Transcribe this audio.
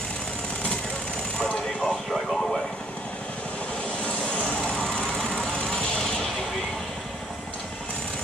Friendly napalm strike on the way. Losing B.